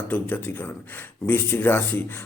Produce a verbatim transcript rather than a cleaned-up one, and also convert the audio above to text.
জাতক জাতিকা হন। বৃশ্চিক রাশি।